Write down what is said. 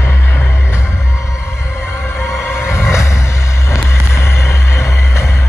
(no speech)